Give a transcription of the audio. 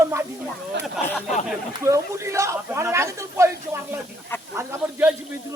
மாட்டிக்குமா. முடியல, போன வேகத்தில் போயிடுச்சு, வரல. அதுக்கப்புறம் ஜேசிபி.